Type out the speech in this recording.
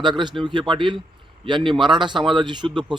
राधाकृष्ण विखे पाटील यांनी मराठा समाजाची शुद्ध.